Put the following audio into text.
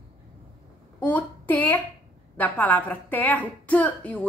O T da palavra terra, o T e o